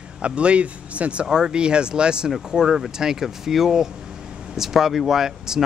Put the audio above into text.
I believe since the RV has less than a quarter of a tank of fuel, it's probably why it's